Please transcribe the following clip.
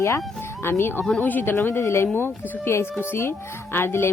আমি এখন ওই শীতলের মধ্যে দিলাইমু কিছু পেঁয়াজ কুচি আর দিলাই।